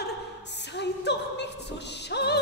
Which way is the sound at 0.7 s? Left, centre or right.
Left.